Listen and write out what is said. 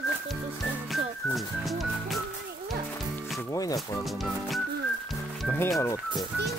すごいね、これね。何やろうって。